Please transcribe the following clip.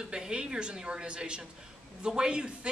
Behaviors in the organization, the way you think.